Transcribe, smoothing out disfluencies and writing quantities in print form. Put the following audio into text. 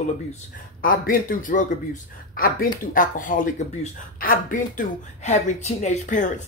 Abuse. I've been through drug abuse. I've been through alcoholic abuse. I've been through having teenage parents.